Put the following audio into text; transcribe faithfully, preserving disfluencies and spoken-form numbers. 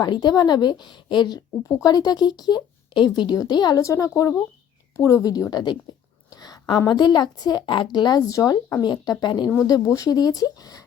বাড়িতে বানাবে, এর উপকারিতা কী কী এই ভিডিওতেই আলোচনা করব, পুরো ভিডিওটা দেখবে। আমাদের লাগছে এক গ্লাস জল, আমি একটা প্যানের মধ্যে বসিয়ে দিয়েছি।